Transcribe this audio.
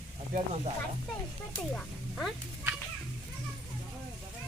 కట్ట ఇష్టపెట్టు ఇక.